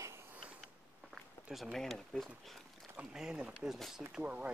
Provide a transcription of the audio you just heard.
There's a man in a business suit to our right.